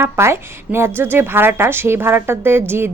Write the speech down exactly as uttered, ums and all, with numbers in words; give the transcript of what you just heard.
পায়, ন্যায্য যে ভাড়াটা সেই ভাড়াটাতে।